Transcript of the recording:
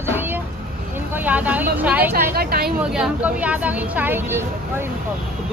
इनको याद आ गई चाय का टाइम हो गया, इनको भी याद आ गई चाय की, और इनको।